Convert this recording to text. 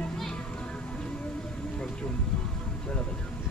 Bar juon.